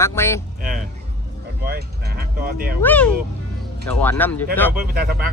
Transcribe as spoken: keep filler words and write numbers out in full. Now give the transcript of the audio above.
มัครไหม เออคอนบอยนะฮักต่อเตียวอยู่ จะอ่อนน้ำอยู่ แต่เราเบิ่งไปตาสมัคร